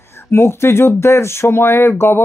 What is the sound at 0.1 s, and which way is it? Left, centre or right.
Speech, left.